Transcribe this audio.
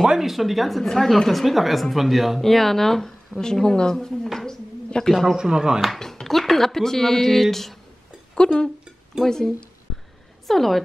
Freue mich schon die ganze Zeit auf das Mittagessen von dir. Ja, ne? Hab schon Hunger. Ja, klar. Ich hau schon mal rein. Guten Appetit. Guten Appetit. Guten Mäusi. So, Leute.